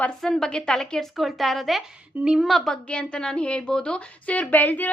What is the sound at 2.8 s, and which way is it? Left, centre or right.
A woman's voice, centre.